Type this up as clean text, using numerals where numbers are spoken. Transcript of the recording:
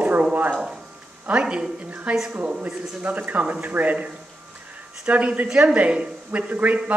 For a while. I did in high school, which is another common thread. Studied the djembe with the great